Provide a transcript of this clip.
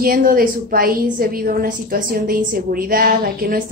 Huyendo de su país debido a una situación de inseguridad, a que no están.